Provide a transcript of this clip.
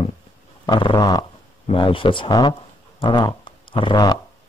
الراء مع الفتحة را، الراء.